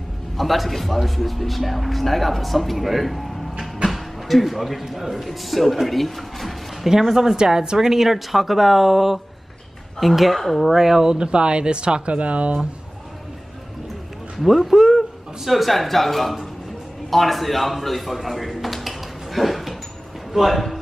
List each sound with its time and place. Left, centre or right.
0.4 s speech: centre
3.8 s a sound: centre
4.9 s speech: centre
6.9 s speech: centre; by 12.6 s right
14.3 s a man's voice: centre